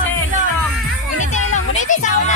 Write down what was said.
Guniti ilong, guniti sa una.